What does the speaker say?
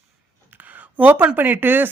open பண்ணிவிட்டு